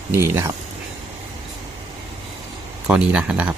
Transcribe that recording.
นี่นะครับ ก้อนนี้นะครับ